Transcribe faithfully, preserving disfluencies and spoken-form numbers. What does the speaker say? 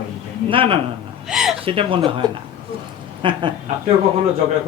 না না না না, সেটা মনে হয় না। আপনিও কখনো ঝগড়া?